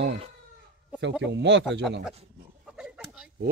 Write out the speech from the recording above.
Isso é o quê? Um Motrad ou não?